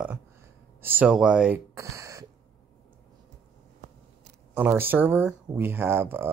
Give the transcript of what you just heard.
So like on our server, we have